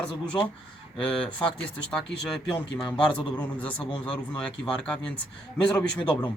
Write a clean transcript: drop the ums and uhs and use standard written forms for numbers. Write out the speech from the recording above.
Bardzo dużo. Fakt jest też taki, że Pionki mają bardzo dobrą rundę za sobą, zarówno jak i Warka, więc my zrobiliśmy dobrą.